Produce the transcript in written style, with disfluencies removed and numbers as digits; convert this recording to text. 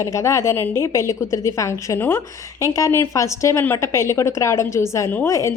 కదా, అదేనండి పెళ్లి కూతురిది ఫంక్షను. ఇంకా నేను ఫస్ట్ టైం అనమాట పెళ్లి కొడుకు రావడం చూశాను.